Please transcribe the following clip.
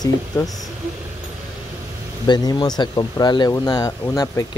Venimos a comprarle una pequeña.